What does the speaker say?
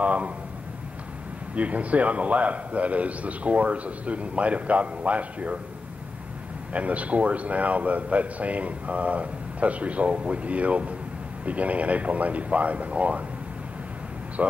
You can see on the left that is the scores a student might have gotten last year and the scores now that that same test result would yield beginning in April 95 and on. So.